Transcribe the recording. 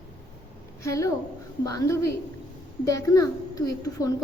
Hello বান্ধবী, দেখ না তুই একটু ফোন।